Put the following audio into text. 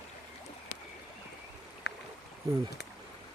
Mana.